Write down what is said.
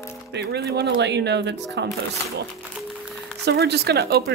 They really want to let you know that it's compostable. So we're just going to open